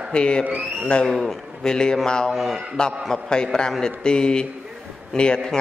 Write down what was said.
ភាពនៅវេលាម៉ោង 10:25 នាទីនាថ្ងៃ។